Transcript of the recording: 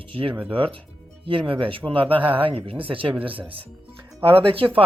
24, 25, bunlardan herhangi birini seçebilirsiniz. Aradaki